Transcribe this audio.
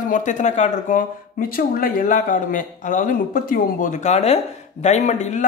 மொத்தம் எத்தனை கார்டு இருக்கும்? மிச்சம் உள்ள எல்லா கார்டுமே, அதாவது 39 கார்டு டைமண்ட்.